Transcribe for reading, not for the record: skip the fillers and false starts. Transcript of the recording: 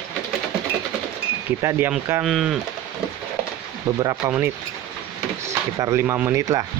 Kita diamkan beberapa menit, sekitar 5 menit lah.